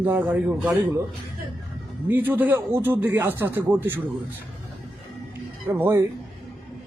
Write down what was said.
গাড়িগুলো নিচু থেকে উঁচুর দিকে আস্তে আস্তে গড়তে শুরু করেছে। এটা ভয়ে।